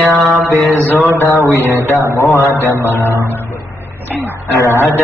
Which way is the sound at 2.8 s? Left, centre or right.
Left.